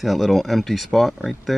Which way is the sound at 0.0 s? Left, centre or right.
Centre.